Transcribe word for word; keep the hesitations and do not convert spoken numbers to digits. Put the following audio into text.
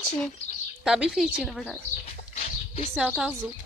Tá bem feitinho, na verdade. E o céu tá azul.